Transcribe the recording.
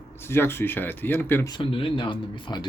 Sıcak su işareti yanıp yanıp söndüğüne ne anlam ifade